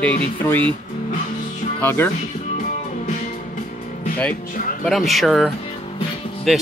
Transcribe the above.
83 Hugger. Okay, but I'm sure this